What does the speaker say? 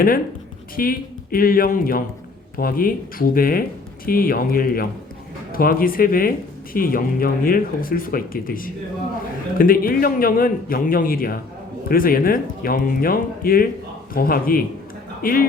얘는 T100 더하기 2배의 T010 더하기 3배의 T001 하고 쓸 수가 있게 되지. 근데 100은 001이야. 그래서 얘는 001 더하기 1.